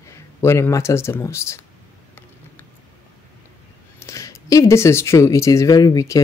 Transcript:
when it matters the most. If this is true, it is very wicked.